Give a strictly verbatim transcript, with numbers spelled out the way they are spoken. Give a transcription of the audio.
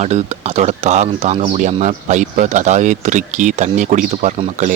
மாடு அதோட தாகம் தாங்க முடியாமல் பைப்பை அதாவே திருக்கி தண்ணியை குடிக்குது பாருங்க மக்களே.